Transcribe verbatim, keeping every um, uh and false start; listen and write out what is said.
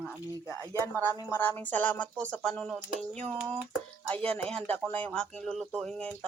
Mga amiga. Ayan, maraming maraming salamat po sa panonood ninyo. Ayan, ay handa ko na yung aking lulutuin ngayon.